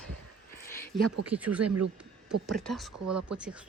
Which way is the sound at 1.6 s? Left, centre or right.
Right.